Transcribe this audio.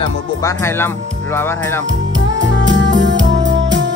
Là một bộ bát 25, loa bát 25.